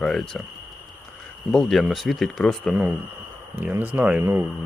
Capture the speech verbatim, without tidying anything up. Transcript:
Обалденно світить просто, ну, я не знаю, ну.